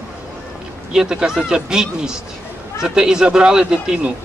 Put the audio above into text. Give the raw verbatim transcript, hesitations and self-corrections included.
Є така стаття «Бідність». За те і забрали дитину.